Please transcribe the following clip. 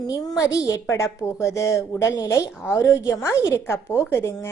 நிம்மதி ஏற்பட போகுது. உடல்நிலை ஆரோக்கியமா இருக்க போகுதுங்க.